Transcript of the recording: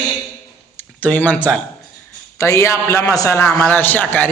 तुम्ही म्हणचाल ताई आपला मसाला आम्हाला शाकाहारी.